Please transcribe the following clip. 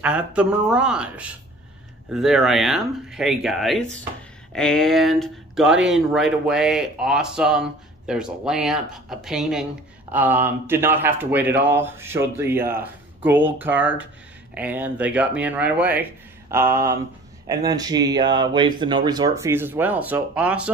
At the Mirage. There I am. Hey guys. And got in right away. Awesome. There's a lamp, a painting. Did not have to wait at all. Showed the gold card and they got me in right away. And then she waived the no resort fees as well. So awesome.